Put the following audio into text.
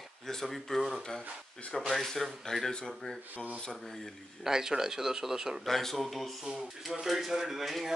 ये सभी प्योर होता है। इसका प्राइस सिर्फ 250-250 रुपये, 200-200 रुपये ये लीजिए। 250 250, 200 200 रुपये। 250 200। इसमें कई सारे डिजाइनिंग है।